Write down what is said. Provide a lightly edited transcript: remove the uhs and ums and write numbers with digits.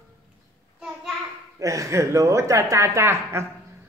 Chào cha. โหลจ้าจ้าจ้า